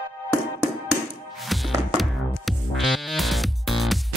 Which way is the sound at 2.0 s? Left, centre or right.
Centre.